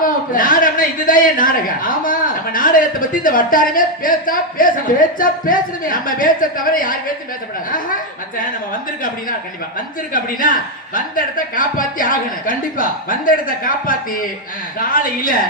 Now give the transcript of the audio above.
நாடகம்னா இதுதான் என் நாடகம். ஆமா. நம்ம நாடகத்தை பத்தி இந்த வட்டாரமே பேசா பேசணும். பேச்சா பேசணுமே. நம்ம பேச்ச தவிர யார் பேச்சும் பேசப்படாது. மச்சான், நம்ம வந்திருக்கு அப்படின்னா கண்டிப்பா வந்திருக்கு அப்படின்னா வந்த இடத்த காப்பாத்தி ஆகணும். கண்டிப்பா. வந்த இடத்த காப்பாத்தி காலையில.